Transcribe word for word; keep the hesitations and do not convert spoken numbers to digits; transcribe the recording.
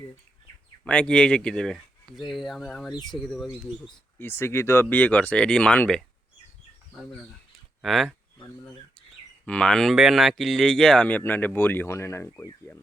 মানে কি হয়েছে কি দেবে? যে আমি আমার ইচ্ছাকৃতভাবে বিয়ে করছি। ইচ্ছাকৃত বিয়ে করছে, এটি মানবে? মানবে না। হ্যাঁ, মানবে না। মানবে না কি লিগে আমি আপনাদের বলি, শোনেন আমি কই কি।